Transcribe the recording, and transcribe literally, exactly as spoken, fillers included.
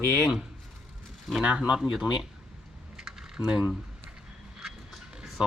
เอง นี่นะน็อตมันอยู่ตรงนี้ หนึ่ง